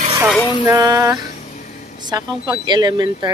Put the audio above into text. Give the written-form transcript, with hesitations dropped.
Sa una, sa akong pag-elementary.